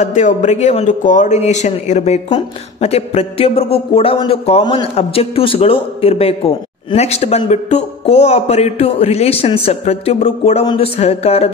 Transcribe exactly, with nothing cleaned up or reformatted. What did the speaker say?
ಮಧ್ಯೆ ಒಬ್ಬರಿಗೆ ಒಂದು ಕೋಆರ್ಡಿನೇಷನ್ ಇರಬೇಕು ಮತ್ತು ಪ್ರತಿಯೊಬ್ಬರಿಗೂ ಕೂಡ ಒಂದು ಕಾಮನ್ ಅಬ್ಜೆಕ್ಟಿವ್ಸ್ಗಳು ಇರಬೇಕು. ನೆಕ್ಸ್ಟ್ ಬಂದ್ಬಿಟ್ಟು ಕೋಆಪರೇಟಿವ್ ರಿಲೇಷನ್ಸ್, ಪ್ರತಿಯೊಬ್ಬರು ಕೂಡ ಒಂದು ಸಹಕಾರದ.